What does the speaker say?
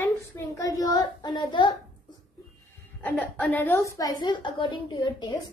And sprinkle your another spices according to your taste.